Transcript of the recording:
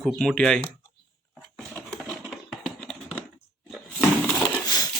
खूप मोठी आहे.